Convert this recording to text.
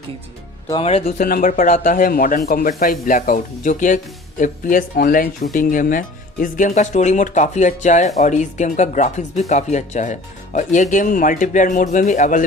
कीजिए। तो हमारे दूसरे नंबर पर आता है modern combat 5 blackout, जो कि एक FPS online shooting game है। इस गेम का स्टोरी मोड काफ़ी अच्छा है और इस गेम का ग्राफिक्स भी काफ़ी अच्छा है और ये game multiplayer mode में भी अवेलेबल।